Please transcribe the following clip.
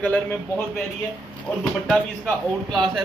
Colour में बहुत प्यारी है और दुपट्टा भी इसका आउट क्लास है।